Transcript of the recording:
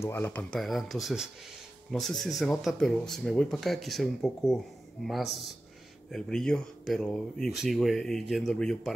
A la pantalla, ¿verdad? Entonces, no sé si se nota, pero si me voy para acá, aquí se ve un poco más el brillo, pero y sigo yendo el brillo para.